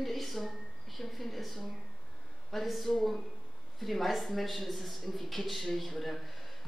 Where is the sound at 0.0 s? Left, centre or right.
Centre.